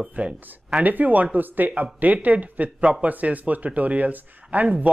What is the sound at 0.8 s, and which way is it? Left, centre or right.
Speech, right.